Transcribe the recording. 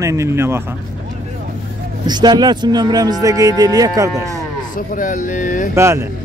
Enliliyinə baxın. Müştərilər üçün nömrəmizi də qeyd eləyək qardaş. 050 Bəli.